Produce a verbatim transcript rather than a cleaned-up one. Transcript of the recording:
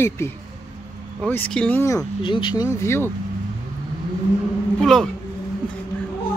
Felipe, olha o esquilinho, a gente nem viu. Pulou.